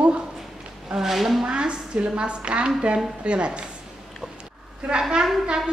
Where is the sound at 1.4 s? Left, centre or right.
Right.